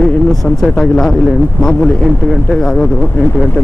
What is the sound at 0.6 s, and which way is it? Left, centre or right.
Speech, centre.